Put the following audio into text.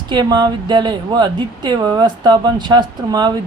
के महाविद्यालय व आदित्य व्यवस्थापन शास्त्र.